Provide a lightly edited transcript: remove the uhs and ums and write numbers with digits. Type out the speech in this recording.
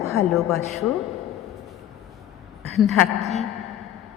ভালোবাসো, নাকি?